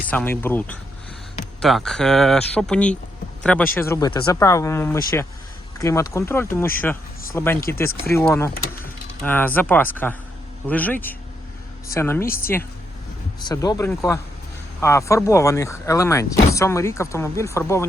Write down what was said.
Самий бруд. Так, що по ній треба ще зробити? Заправимо ми ще клімат-контроль, тому що слабенький тиск фріону. Запаска лежить, все на місці, все добренько. А фарбованих елементів. Сьомий рік автомобіль, фарбовані.